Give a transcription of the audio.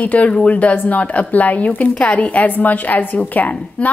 Liter rule does not apply. You can carry as much as you can. Now